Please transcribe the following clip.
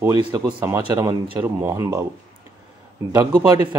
పోలీసులకు సమాచారం అందించారు మోహన్ బాబు. దగ్గుబాటి.